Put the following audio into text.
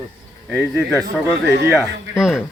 এই যে 150 গজ এরিয়া।